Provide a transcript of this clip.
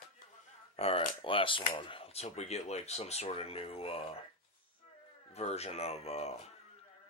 Alright, last one. Let's hope we get like some sort of new version of.